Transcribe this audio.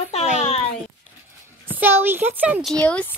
So we got some juice.